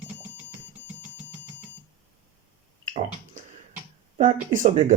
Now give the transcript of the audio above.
O. Tak, i sobie.